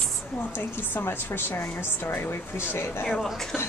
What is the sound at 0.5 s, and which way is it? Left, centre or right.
A woman's voice, left.